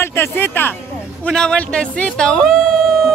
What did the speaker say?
Vueltecita, una vueltecita.